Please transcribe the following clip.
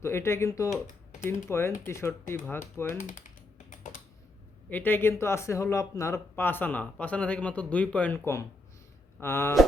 তো এটা কিন্তু 3.63 ভাগ পয়েন্ট, এটা কিন্তু আছে হলো আপনার 5 আনা, 5 আনা থেকে মাত্র 2 পয়েন্ট কম।